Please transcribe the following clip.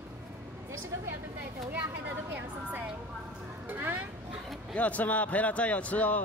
这些都不要，对不对？豆芽、海带都不要，是不是？啊？要吃吗？赔了再要吃哦。